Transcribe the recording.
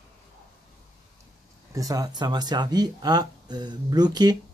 Que ça m'a servi à bloquer.